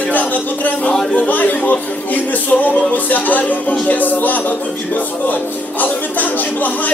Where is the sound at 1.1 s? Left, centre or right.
Left.